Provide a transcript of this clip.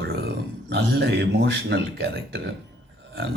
ஒரு நல்ல emotional character.